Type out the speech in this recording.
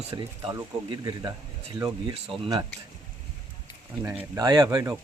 શ્રી, તાલુકો ગીર ગઢડા, જિલ્લો ગીર સોમનાથ. અને ડાયાભાઈનો.